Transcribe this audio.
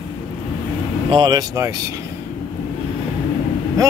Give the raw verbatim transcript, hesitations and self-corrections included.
Oh, that's nice.